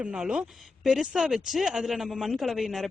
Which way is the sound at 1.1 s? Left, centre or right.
Centre.